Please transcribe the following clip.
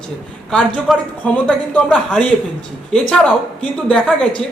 কার্যকারী ক্ষমতা কিন্তু আমরা হারিয়ে ফেলছি। এছাড়াও কিন্তু দেখা গেছে।